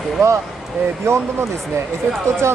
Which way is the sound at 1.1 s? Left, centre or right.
Right.